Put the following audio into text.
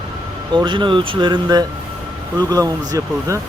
Orijinal ölçülerinde uygulamamız yapıldı.